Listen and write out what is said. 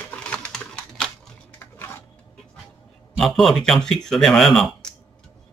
Jag tror att vi kan fixa det med denna.